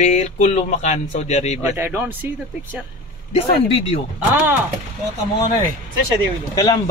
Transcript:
كله مكان Saudi Arabia. But I don't see the picture. This one video. Ah. Come on eh. كلام.